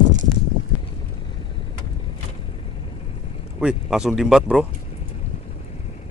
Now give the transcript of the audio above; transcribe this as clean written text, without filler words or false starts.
Wih, langsung diembat bro.